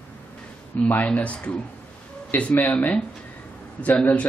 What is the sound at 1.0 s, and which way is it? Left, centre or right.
Speech, left.